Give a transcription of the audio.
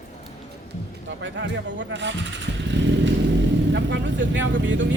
ต่อไปท่าเรียบอาวุธนะครับ จำความรู้สึกแนวกระบี่ตรงนี้